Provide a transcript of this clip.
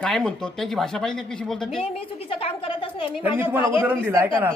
काय म्हणतो, त्यांची भाषा पाहिली कशी बोलतात ते? मी चुकीचं काम करतच नाही. मी माझ्या त्यांनी तुम्हाला उदाहरण दिलं, जागेत रितसर ऐका ना. करते.